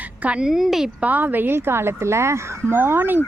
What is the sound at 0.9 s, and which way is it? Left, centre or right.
Speech, right.